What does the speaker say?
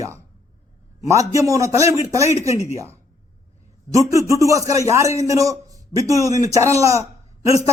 ಮಾಧ್ಯಮವನ್ನು ತಲೆ ತಲೆ ಇಟ್ಕೊಂಡಿದ್ಯಾ? ದುಡ್ಡುಗೋಸ್ಕರ ಯಾರಿಂದನೂ ಬಿದ್ದು ನಿನ್ನ ಚಾನೆಲ್ನ ನಡೆಸ್ತಾ.